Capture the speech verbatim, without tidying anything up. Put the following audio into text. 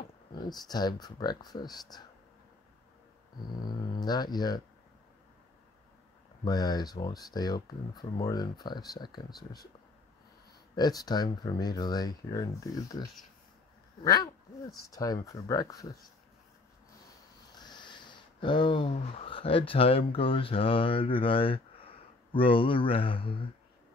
It's time for breakfast. Mm, not yet. My eyes won't stay open for more than five seconds or so. It's time for me to lay here and do this. It's time for breakfast. Oh, and time goes on and I roll around.